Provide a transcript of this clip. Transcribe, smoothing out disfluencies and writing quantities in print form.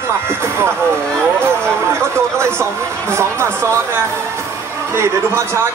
หมัด โอ้โห โอ้โหนี่เขาโดนเข้าไปสองหมัดซ้อนนะ นี่เดี๋ยวดูภาพช้า